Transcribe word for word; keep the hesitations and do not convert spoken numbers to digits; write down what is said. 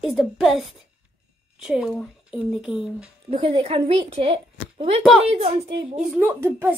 Is the best trail in the game. Because it can reach it. But with the laser unstable. It's not the best.